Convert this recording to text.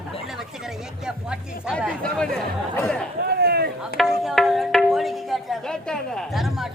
உள்ள வச்சுக்கிற AK-47. அமெரிக்காவுல 2 கோடிக்கு கேட்டாங்க. கேட்டாங்க. தரமாட்டேன்.